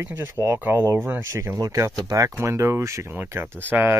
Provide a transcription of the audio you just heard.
She can just walk all over and she can look out the back window. She can look out the side.